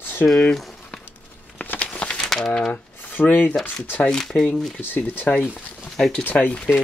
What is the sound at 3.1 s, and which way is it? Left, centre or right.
Speech, left.